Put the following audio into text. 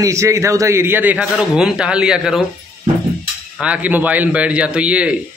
नीचे इधर उधर एरिया देखा करो, घूम टहल लिया करो, आके मोबाइल में बैठ जा। तो ये।